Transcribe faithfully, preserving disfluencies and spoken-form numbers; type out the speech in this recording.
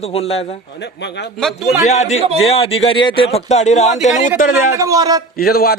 तू phone लावायचा? मग तू जे अधि- जे अधिकारी आहे ते फक्त अडी राहा, त्यांना उत्तर द्या. याच्यात वाद.